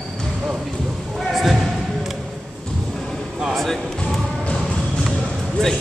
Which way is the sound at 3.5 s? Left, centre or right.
Centre.